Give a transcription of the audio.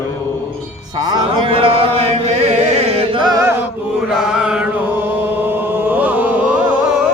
સાંભળાવે વેદ પુરાણો.